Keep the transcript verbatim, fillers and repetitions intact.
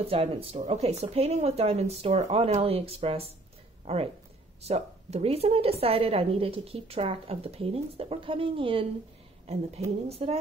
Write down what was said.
Diamond Store. Okay, so Painting with Diamond Store on AliExpress. All right, so the reason I decided I needed to keep track of the paintings that were coming in and the paintings that I